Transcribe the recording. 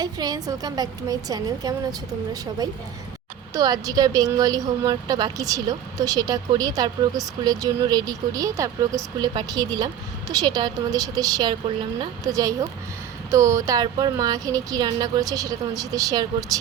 Hi friends, welcome back to my channel. কেমন আছো তোমরা সবাই? তো আজকের বেঙ্গলি হোমওয়ার্কটা বাকি ছিল, তো সেটা করিয়ে তারপর ওকে স্কুলের জন্য রেডি করিয়ে তারপর ওকে স্কুলে পাঠিয়ে দিলাম। তো সেটা আর তোমাদের সাথে শেয়ার করলাম না। তো যাই হোক, তো তারপর মা এখানে কী রান্না করেছে সেটা তোমাদের সাথে শেয়ার করছি।